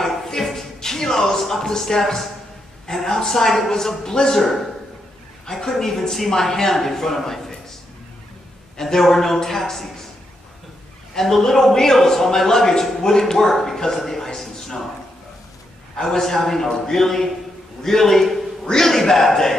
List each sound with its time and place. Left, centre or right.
0.4 s shuffle: centre
0.7 s a sound: centre
2.9 s a man's voice: centre
5.5 s a man's voice: centre
8.7 s a man's voice: centre
11.1 s a man's voice: centre
13.9 s a sound: centre
16.0 s a man's voice: centre